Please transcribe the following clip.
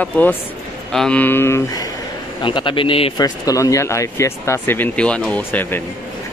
Tapos, ang katabi ni First Colonial ay Fiesta 7107.